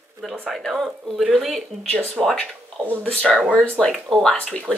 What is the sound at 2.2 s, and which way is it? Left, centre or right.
Speech, centre.